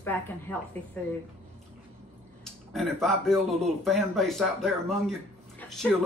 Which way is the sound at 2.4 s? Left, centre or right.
Centre.